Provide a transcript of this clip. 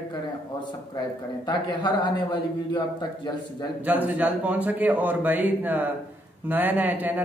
करें और सब्सक्राइब करें ताकि हर आने वाली वीडियो आप तक जल्द से जल्द पहुंच सके। और भाई नया नया चैनल।